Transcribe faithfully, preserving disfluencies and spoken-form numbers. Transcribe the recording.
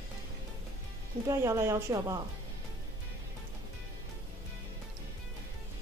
你不要摇来摇去好不好？